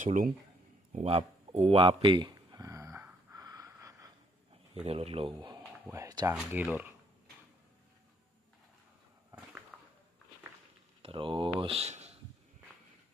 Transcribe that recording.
Sulung UAP. Nah, gitu lur lho. Wah, canggih lur. Terus.